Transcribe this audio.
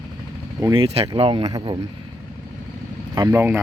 พรุ่งนี้แท็กล่องนะครับผม ทำร่องน้ำ